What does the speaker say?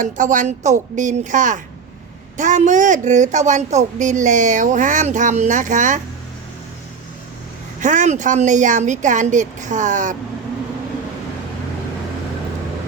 ตะวันตกดินค่ะ ถ้ามืดหรือตะวันตกดินแล้วห้ามทำนะคะ ห้ามทำในยามวิกาลเด็ดขาด